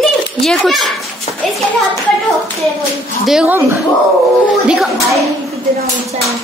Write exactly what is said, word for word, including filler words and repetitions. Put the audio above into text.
ये कुछ इसके हाथ पर ठोकते हैं। देखो देखो। कितना ऊंचा है।